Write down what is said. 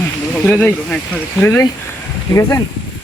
সুরেশ ভাই, সুরেশ ভাই, ঠিক আছেন?